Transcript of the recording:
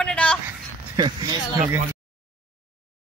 Okay.